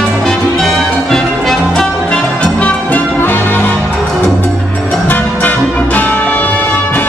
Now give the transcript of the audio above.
(no speech)